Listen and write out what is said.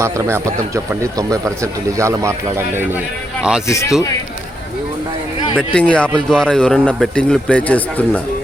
మాత్రమే అబద్ధం చెప్పండి, 90% నిజాలు మాట్లాడండి అని ఆశిస్తూ, బెట్టింగ్ యాప్ల ద్వారా ఎవరన్నా బెట్టింగ్లు ప్లే చేస్తున్న.